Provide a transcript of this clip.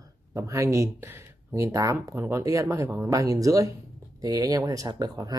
tầm 2.000, 1.800, còn con XS Max thì khoảng 3.500. Thì anh em có thể sạc được khoảng.